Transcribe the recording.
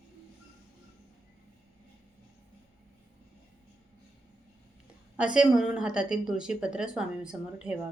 असे म्हणून हातातील तुळशीपत्र स्वामींसमोर ठेवावे.